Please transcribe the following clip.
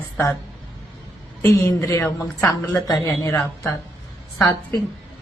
असतात, ती इंद्रिय मग चांगलं तऱ्हेने राबतात. सात्विक.